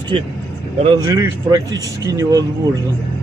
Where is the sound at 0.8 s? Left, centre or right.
Centre.